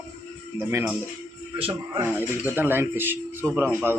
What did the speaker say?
இந்த மீன் வந்து. இதுக்கு பேர் தான் லைன் ஃபிஷ். சூப்பராக பார்க்க.